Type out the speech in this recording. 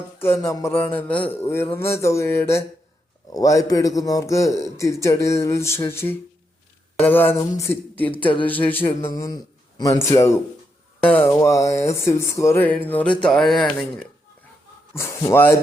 നമ്പറാണിത്. ഉയർന്ന തുകയുടെ വായ്പ എടുക്കുന്നവർക്ക് തിരിച്ചടവ് ശേഷി നൽകാനും തിരിച്ചടവ് ശേഷി ഉണ്ടെന്നും മനസ്സിലാകും. സിബിൽ സ്കോർ 700 താഴെയാണെങ്കിൽ വായ്പ.